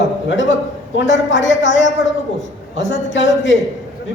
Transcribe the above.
अरे बघ, तोंडावर पाडिया काळ्या पडू नकोस, असंच खेळत घे. मी.